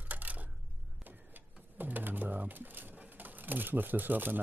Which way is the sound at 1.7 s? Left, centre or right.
Right.